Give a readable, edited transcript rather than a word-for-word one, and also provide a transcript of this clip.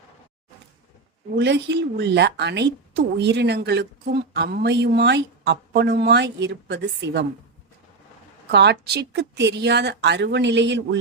உலகில் உள்ள அனைத்து உயிரினங்களுக்கும் அம்மையுமாய் அப்பனுமாய் இருப்பது சிவம். காட்சிக்குத் தெரியாத அருவ நிலையில்.